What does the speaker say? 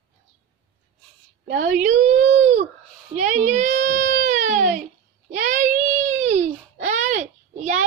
Lalu. Lalu. Lalu.